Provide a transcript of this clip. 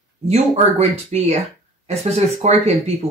You are going to be, especially Scorpion people.